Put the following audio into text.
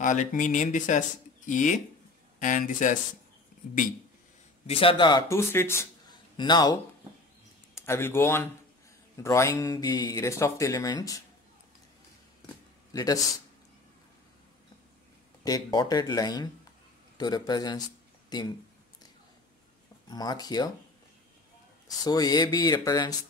Let me name this as A and this as B. These are the two slits. Now I will go on drawing the rest of the elements. Let us take dotted line to represent the mark here. So AB represents